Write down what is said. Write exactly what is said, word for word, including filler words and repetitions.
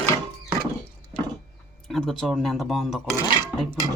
అదిగో చూడండి ఎంత బాగుందో కూర అయిపోయింది.